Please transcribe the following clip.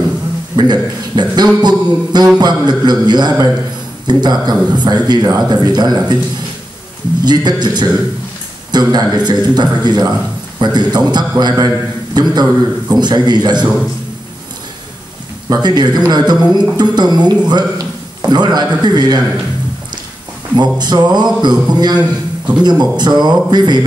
Bình Định là tương quan lực lượng giữa hai bên, chúng ta cần phải ghi rõ, tại vì đó là cái di tích lịch sử, tượng đài lịch sử, chúng ta phải ghi rõ. Và từ tổn thất của hai bên chúng tôi cũng sẽ ghi ra xuống. Và cái điều chúng tôi muốn nói lại cho quý vị rằng một số cựu quân nhân cũng như một số quý vị.